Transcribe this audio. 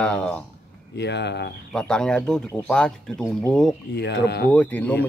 Iya. Batangnya itu dikupas, ditumbuk, direbus, diminum.